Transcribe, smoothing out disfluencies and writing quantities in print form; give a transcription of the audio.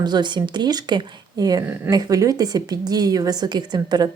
Зовсім трішки, і не хвилюйтеся, під дією високих температур.